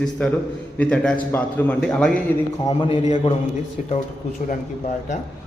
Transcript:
ఇస్తారు with attach bathroom అండి. అలాగే ఇది కామన్ ఏరియా కూడా ఉంది, సిట్అవుట్ కూర్చోడానికి బయట.